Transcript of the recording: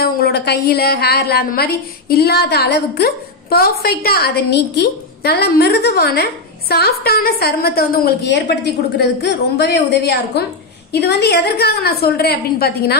உங்களோட கையில ஹேர்ல அந்த மாதிரி இல்லாத அளவுக்கு பர்ஃபெக்டா அதை நீக்கி நல்ல மிருதுவான சாஃப்டான சருமத்தை வந்து உங்களுக்கு ஏற்படுத்தி கொடுக்கறதுக்கு ரொம்பவே உதவியா இருக்கும். இது வந்து எதற்காக நான் சொல்றேன் அப்படின்னு பாத்தீங்கன்னா,